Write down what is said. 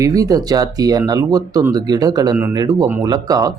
ವಿವಿಧ ಜಾತಿಯ 41 ಗಿಡಗಳನ್ನು ನೆಡುವ ಮೂಲಕ.